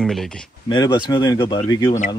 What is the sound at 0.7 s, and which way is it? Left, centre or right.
Speech, centre.